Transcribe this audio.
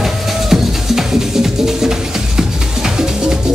(no speech)